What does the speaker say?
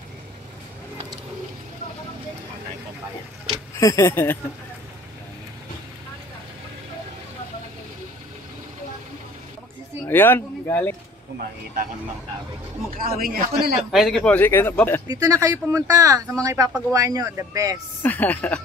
Wala tayong pambayad. Ayan, galing. Kung makikita ko naman kaaway. Magkaaway niya. Ako na lang. Ay, sige po. Sige, Dito na kayo pumunta sa mga ipapagawa nyo. The best.